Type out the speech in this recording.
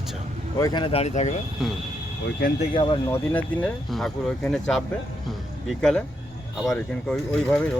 ওইখানে দাঁড়িয়ে থাকবে। ওইখান থেকে আবার নদিনের দিনে ঠাকুর ওইখানে চাপবে। বিকালে আবার এখানকে ওইভাবে।